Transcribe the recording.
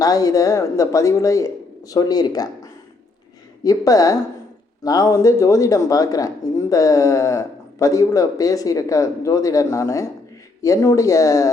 நான் இதை இந்த பதிவில் சொல்லியிருக்கேன். இப்போ நான் ஜோதிடம் பார்க்குறேன். இந்த பதிவில் பேசியிருக்க ஜோதிடர் நான். என்னுடைய